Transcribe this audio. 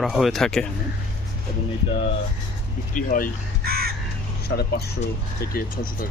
হয়ে থাকে। এবং এটা বিক্রি হয় 550 থেকে 600 টাকা।